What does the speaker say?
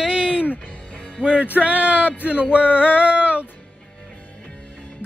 We're trapped in a world.